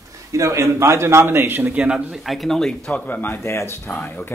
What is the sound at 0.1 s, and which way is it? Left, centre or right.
A man's voice, right.